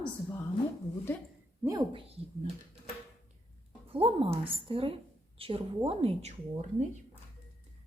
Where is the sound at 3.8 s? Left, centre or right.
Right.